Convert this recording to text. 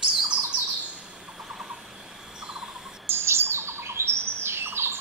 (no speech)